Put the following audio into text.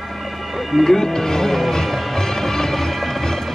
Good.